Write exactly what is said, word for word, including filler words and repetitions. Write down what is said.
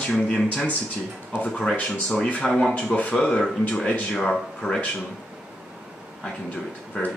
Tune the intensity of the correction. So if I want to go further into H D R correction, I can do it very